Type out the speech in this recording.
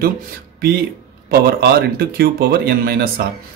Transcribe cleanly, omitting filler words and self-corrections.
P power r into q power n minus r.